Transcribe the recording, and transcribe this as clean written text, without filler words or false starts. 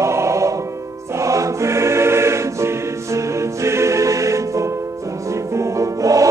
三军齐时尽头，同心复国。